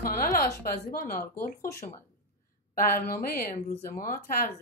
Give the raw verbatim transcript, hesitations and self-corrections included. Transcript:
کانال آشپزی با نارگل خوش اومدید. برنامه امروز ما طرز.